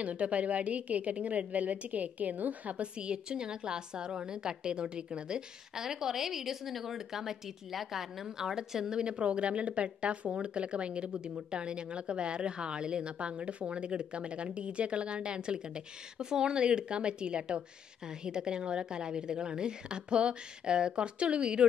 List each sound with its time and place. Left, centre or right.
0.0 s a woman's voice: right
3.0 s a woman's voice: right
5.8 s speech: centre
8.5 s a woman's voice: right
9.0 s speech: right